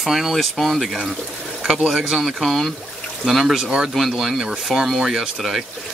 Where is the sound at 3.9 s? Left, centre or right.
Centre.